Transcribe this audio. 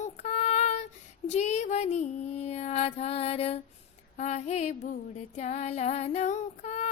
नौका, जीवनी आधार आहे बुडत्याला नौका.